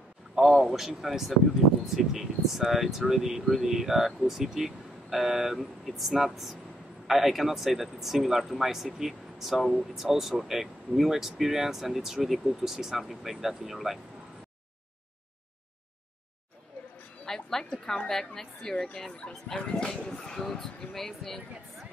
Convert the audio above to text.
Oh, Washington is a beautiful city. It's a really, really cool city. It's not, I cannot say that it's similar to my city, so it's also a new experience, and it's really cool to see something like that in your life. I'd like to come back next year again because everything is good, amazing. It's